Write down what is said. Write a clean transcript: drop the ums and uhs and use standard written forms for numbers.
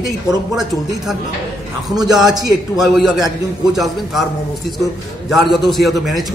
এই পরম্পরা চলতেই থাকবে। এখনও যা আছি একটু ভাই ওই আগে একজন কোচ আসবেন, তার মস্তিষ্ক যার যত সে যত ম্যানেজ।